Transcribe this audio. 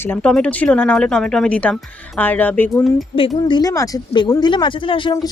Tomato ছিল না, নাহলে টমেটো আমি দিতাম। আর বেগুন দিলে মাছে দিলে আর সেরকম কিছু।